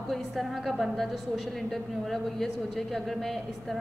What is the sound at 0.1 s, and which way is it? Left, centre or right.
A woman's voice, centre.